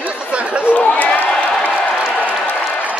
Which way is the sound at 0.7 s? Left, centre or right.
Left.